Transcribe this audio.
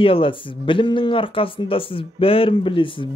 Аласыз. Білімнің арқасында сіз бәрін білесіз.